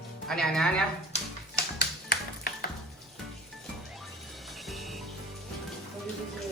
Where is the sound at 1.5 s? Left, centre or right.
Left.